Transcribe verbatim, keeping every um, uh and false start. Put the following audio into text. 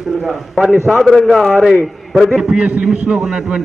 వారిని సాదరంగా ఆర్ఐ ప్రతి పిఎస్ లిమిట్స్ లో ఉన్నటువంటి.